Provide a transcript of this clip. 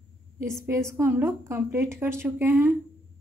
इस पेज को हम लोग कंप्लीट कर चुके हैं।